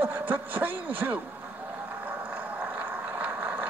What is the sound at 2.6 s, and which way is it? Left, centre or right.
Vehicle, right.